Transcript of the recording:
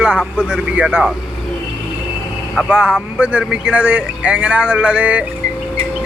Hump നിർമ്മിക്കുക കേട്ടോ. അപ്പോൾ ഹമ്പ് നിർമ്മിക്കുന്നത് എങ്ങനെയാന്നുള്ളത്.